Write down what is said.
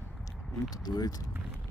Muito doido.